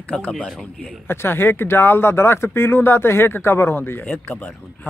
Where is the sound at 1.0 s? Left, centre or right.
Left.